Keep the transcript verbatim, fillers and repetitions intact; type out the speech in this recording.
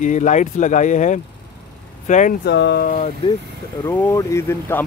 ये लाइट्स लगाए हैं। Friends, this road is in.